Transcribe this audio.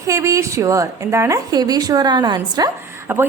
Heavy sure. എന്താണ്? Heavy sure ആണ് answer. അപ്പോൾ